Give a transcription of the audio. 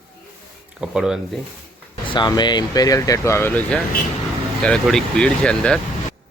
કપડવંજથી. સામે ઇમ્પેરિયલ ટેટુ આવેલું છે. ત્યારે થોડીક ભીડ છે અંદર.